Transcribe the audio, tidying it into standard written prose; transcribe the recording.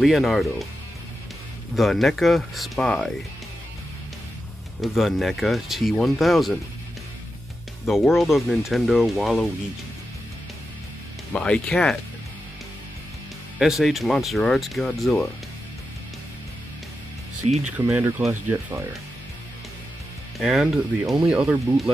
Leonardo, the NECA Spy, the NECA T-1000, the World of Nintendo Waluigi, my cat, SH MonsterArts Godzilla, Siege Commander Class Jetfire, and the only other bootleg.